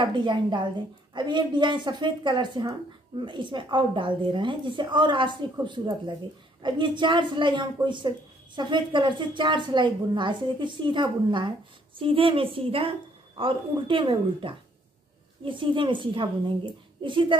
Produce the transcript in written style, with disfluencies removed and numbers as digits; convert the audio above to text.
आप डिजाइन डाल दें। अब एक डिजाइन सफ़ेद कलर से हम इसमें और डाल दे रहे हैं जिसे और आसरी खूबसूरत लगे। अब ये 4 सिलाई हमको इस सफ़ेद कलर से 4 सिलाई बुनना है। इसे देखिए सीधा बुनना है, सीधे में सीधा और उल्टे में उल्टा, ये सीधे में सीधा बुनेंगे। इसी तरह।